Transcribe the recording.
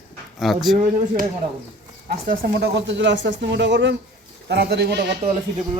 আচ্ছা। যেভাবে যাবে সেভাবে মোটা করবে। আস্তে আস্তে মোটা করতে গেলে আস্তে আস্তে মোটা করবেন, তাড়াতাড়ি মোটা করতে পারলে ফিটে।